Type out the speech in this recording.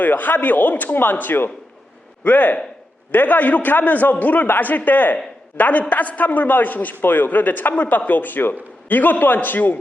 합이 엄청 많지요. 왜? 내가 이렇게 하면서 물을 마실 때 나는 따뜻한 물 마시고 싶어요. 그런데 찬물밖에 없이요. 이것 또한 지옥.